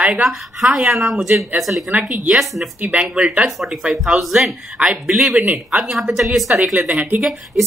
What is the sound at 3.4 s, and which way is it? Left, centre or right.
Speech, centre.